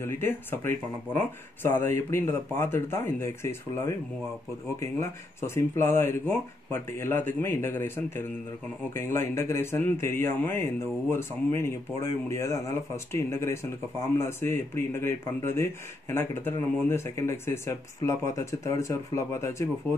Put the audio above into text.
சொல்லிட்டு செப்பரேட் பண்ண போகிறோம். ஸோ அதை எப்படின்றத பார்த்துட்டு தான் இந்த எக்ஸசைஸ் ஃபுல்லாகவே மூவ் ஆக போகுது. ஓகேங்களா? ஸோ சிம்பிளாக தான் இருக்கும், பட் எல்லாத்துக்குமே இன்டகிரேஷன் தெரிஞ்சிருக்கணும். ஓகேங்களா? இன்டகிரேஷன் தெரியாமல் இந்த ஒவ்வொரு சம்மே நீங்கள் போடவே முடியாது. அதனால் ஃபஸ்ட்டு இன்டகிரேஷனுக்கு ஃபார்முலாஸு எப்படி இன்டகிரேட் பண்ணுறது, ஏன்னா கிட்டத்தட்ட நம்ம வந்து second exercise step ஃபுல்லாக பார்த்தாச்சு, தேர்ட் ஸ்டெப் ஃபுல்லாக பார்த்தாச்சு, இப்போ ஃபோர்த்.